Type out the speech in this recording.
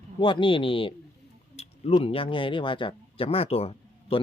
งวดนี้นี่ รุ่นยังไงได้ว่าจะมาตัว